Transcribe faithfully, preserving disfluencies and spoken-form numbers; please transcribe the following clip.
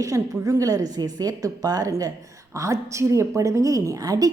Ration புழுங்கலரிசியை சேர்த்து பாருங்கள், ஆச்சரியப்படுவீங்க. இனி அடி.